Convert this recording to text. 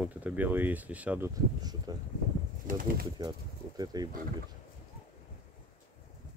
Вот это белые, если сядут, что-то дадут утят, вот это и будет.